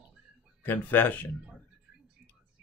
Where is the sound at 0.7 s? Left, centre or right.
Left.